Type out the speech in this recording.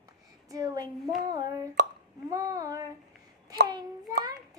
Doing more, more things.